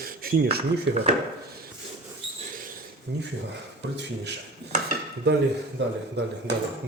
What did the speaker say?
Фініш, ніфіга. Ніфіга, предфініш. Далі, далі, далі, далі.